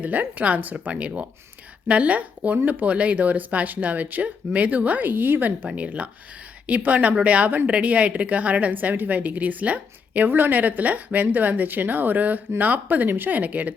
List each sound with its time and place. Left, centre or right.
0.0 s a woman's voice: right
10.2 s speech: right